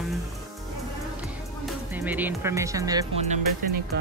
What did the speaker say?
इसने मेरी इंफॉर्मेशन मेरे फ़ोन नंबर से निकाल।